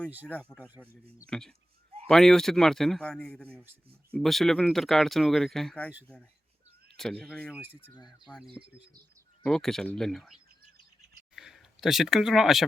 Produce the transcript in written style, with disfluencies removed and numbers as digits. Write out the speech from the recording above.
210 फुटावर सोडलेली मी. पाणी व्यवस्थित मारते ना? पाणी एकदम व्यवस्थित. बसवल्यानंतर काय अडचण वगैरे काय? काय सुद्धा नाही. चालेल. सगळे व्यवस्थित आहे, पाणी प्रेशर. ओके, चालेल, धन्यवाद. तर शेतकरी मित्रांनो, अशा.